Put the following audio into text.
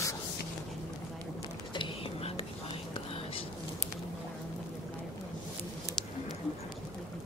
The magnifying glass.